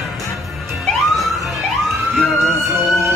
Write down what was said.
You're a